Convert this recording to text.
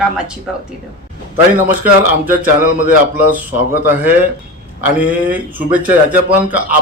कामाची पावती देऊ. ताई नमस्कार, आमच्या चॅनलमध्ये आपलं स्वागत आहे आणि शुभेच्छा याच्या पण का.